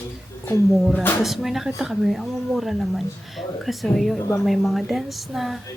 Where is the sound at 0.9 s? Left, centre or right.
Left.